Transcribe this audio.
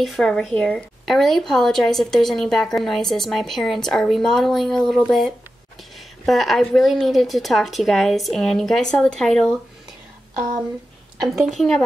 Furever here. I really apologize if there's any background noises. My parents are remodeling a little bit, but I really needed to talk to you guys, and you guys saw the title. I'm thinking about